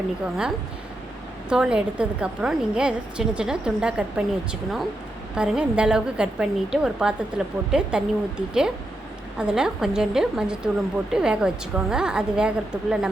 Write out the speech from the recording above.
பண்ணிக்கோங்க. தோல் எடுத்ததுக்கப்புறம் நீங்கள் சின்ன சின்ன துண்டாக கட் பண்ணி வச்சுக்கணும். பாருங்கள், இந்த அளவுக்கு கட் பண்ணிவிட்டு ஒரு பாத்திரத்தில் போட்டு தண்ணி ஊற்றிட்டு அதில் கொஞ்சோண்டு மஞ்சத்தூளும் போட்டு வேக வச்சுக்கோங்க. அது வேகிறதுக்குள்ளே நம்ம.